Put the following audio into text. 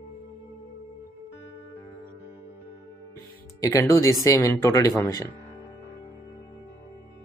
You can do the same in total deformation.